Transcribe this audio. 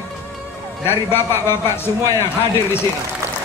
Dari bapak-bapak semua yang hadir di sini.